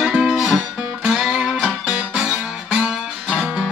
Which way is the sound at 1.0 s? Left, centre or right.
Centre.